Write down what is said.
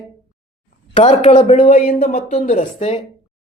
ಕಾರ್ಕಳ ಬೆಳುವಾಯಿಯಿಂದ ಮತ್ತೊಂದು ರಸ್ತೆ.